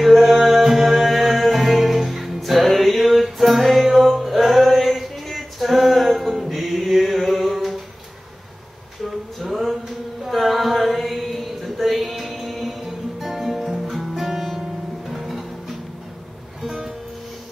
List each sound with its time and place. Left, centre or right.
0.0 s music: centre
9.6 s mantra: centre
11.8 s music: centre
14.1 s music: centre
16.6 s music: centre